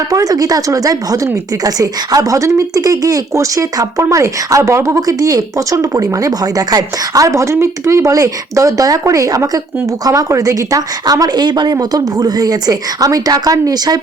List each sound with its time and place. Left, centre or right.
0.1 s speech: right
5.0 s a woman's voice: right